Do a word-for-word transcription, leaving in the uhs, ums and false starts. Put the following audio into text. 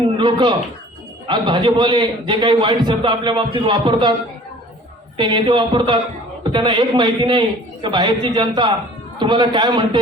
लोक आज भाजपवाले जे काही वाईट शब्द आपल्या बाबतीत वापरतात, ते नेते वापरतात, त्यांना एक माहिती नाही की बाहेरची जनता तुम्हाला काय म्हणते.